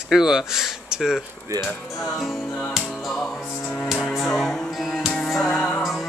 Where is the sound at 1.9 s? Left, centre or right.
Centre.